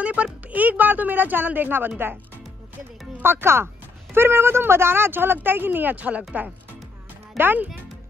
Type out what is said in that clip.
पर एक बार तो मेरा चैनल देखना बनता है पक्का। फिर मेरे को तुम बताना अच्छा लगता है कि नहीं अच्छा लगता है। डन।